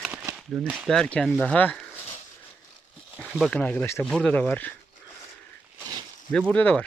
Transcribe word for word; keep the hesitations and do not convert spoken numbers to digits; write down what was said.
Dönüş derken daha bakın arkadaşlar, burada da var. Ve burada da var.